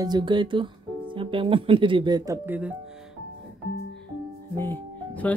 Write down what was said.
Juga itu siapa yang mau mandi di bathtub gitu. Nih.